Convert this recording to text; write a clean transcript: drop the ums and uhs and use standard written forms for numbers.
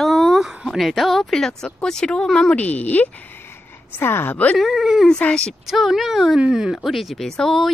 오늘도 플럭스 꽃으로 마무리. 4분 40초는 우리 집에서.